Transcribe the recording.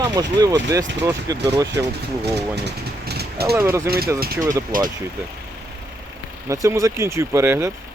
Можливо, десь трошки дорожче в обслуговуванні. Але ви розумієте, за що ви доплачуєте. На цьому закінчую перегляд.